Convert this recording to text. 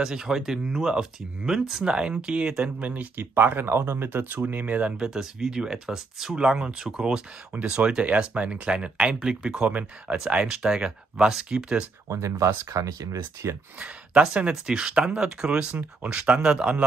Dass ich heute nur auf die Münzen eingehe, denn wenn ich die Barren auch noch mit dazu nehme, dann wird das Video etwas zu lang und zu groß und ihr solltet erstmal einen kleinen Einblick bekommen als Einsteiger, was gibt es und in was kann ich investieren. Das sind jetzt die Standardgrößen und Standardanlagen.